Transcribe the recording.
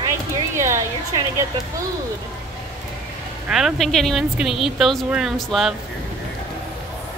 I hear ya. You're trying to get the food. I don't think anyone's gonna eat those worms, love.